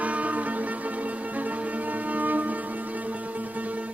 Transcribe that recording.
(no speech)